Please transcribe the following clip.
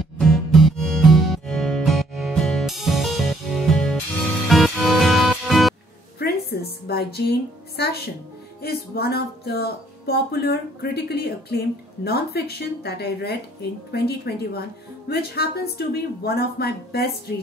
Princess by Jean Sashen is one of the popular, critically acclaimed non-fiction that I read in 2021, which happens to be one of my best reads.